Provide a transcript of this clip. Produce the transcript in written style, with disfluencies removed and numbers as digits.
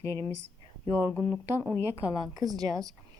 Yorgunluktan uyuyakalan kızcağız.